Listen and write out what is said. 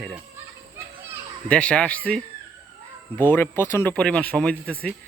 দেশে আসছি, বউরে প্রচণ্ড পরিমাণ সময় দিতেছি।